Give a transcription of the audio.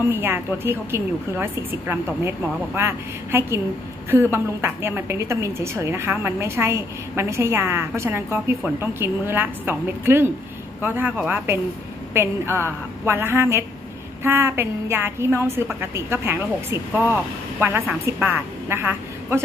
มียาตัวที่เขากินอยู่คือ140 กรัมต่อเม็ดหมอบอกว่าให้กินคือบำรุงตับเนี่ยมันเป็นวิตามินเฉยๆนะคะมันไม่ใช่ยา เพราะฉะนั้นก็พี่ฝนต้องกินมื้อละ2เม็ดครึ่งก็ถ้ากับว่าเป็น วันละ5เม็ดถ้าเป็นยาที่แม่อ้อมซื้อปกติก็แผงละ60ก็วันละ30 บาทนะคะก็